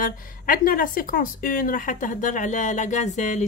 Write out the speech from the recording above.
عندنا la séquence 1 راح تهضر على la gazelle.